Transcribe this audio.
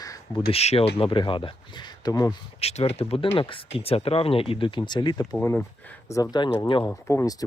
Буде ще одна бригада. Тому четвертий будинок з кінця травня і до кінця літа повинен завдання в нього повністю.